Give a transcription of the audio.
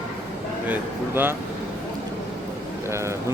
Evet, burada.